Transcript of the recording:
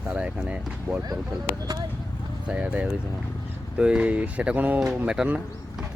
তারা এখানে বল টল খেলতেছে, সাইয়াটাই রয়েছে। তো এই সেটা কোনো ম্যাটার না।